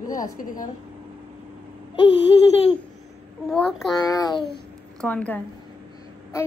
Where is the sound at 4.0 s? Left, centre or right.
Centre.